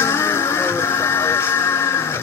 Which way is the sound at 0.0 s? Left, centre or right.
Left.